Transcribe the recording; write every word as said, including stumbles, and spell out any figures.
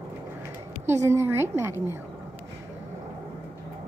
Isn't that right, Maddie Moo?